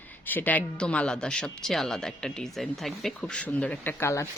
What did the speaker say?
সেটা একদম আলাদা, সবচেয়ে আলাদা একটা ডিজাইন থাকবে। খুব সুন্দর একটা কালার।